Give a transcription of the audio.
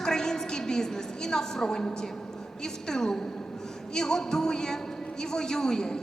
Український бізнес і на фронті, і в тилу, і годує, і воює.